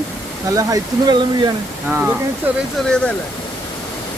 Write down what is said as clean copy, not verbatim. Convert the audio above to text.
നല്ല ഹൈറ്റിൽ നിന്ന് വെള്ളം വീഴാണ്. ഇതൊക്കെ ചെറിയ ചെറിയതല്ലേ.